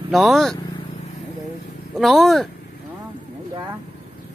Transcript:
Nó. Nó. Nhảy ra.